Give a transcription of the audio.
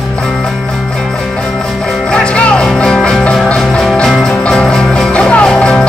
Let's go! Come on!